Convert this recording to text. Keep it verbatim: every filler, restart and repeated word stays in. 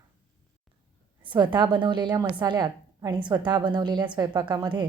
स्वतः बनवलेल्या मसाल्यात आणि स्वतः बनवलेल्या स्वयंपाकामध्ये.